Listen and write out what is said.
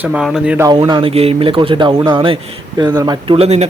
നീ ഡൗൺ ആണ്, ഗെയിമിലെ കുറച്ച് ഡൗൺ ആണ്, മറ്റുള്ള നിന്നെ.